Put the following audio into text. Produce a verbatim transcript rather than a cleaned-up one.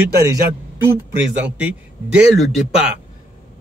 T'a déjà tout présenté dès le départ.